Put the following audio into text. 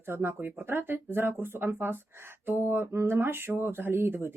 Це однакові портрети з ракурсу анфас, то нема що взагалі дивитися.